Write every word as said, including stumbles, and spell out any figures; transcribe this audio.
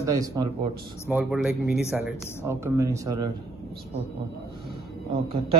The small pots. Small pot like mini salads. Okay, mini salad, small pot. Okay.